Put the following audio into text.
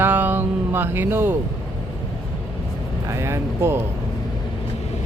Ng Mahinog. Ayan po.